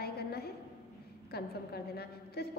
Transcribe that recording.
करना है, कंफर्म कर देना है। तो इस